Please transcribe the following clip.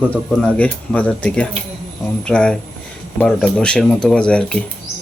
কতক্ষণ আগে বাজার থেকে, প্রায় 12টা 10-এর মতো বাজে আর কি।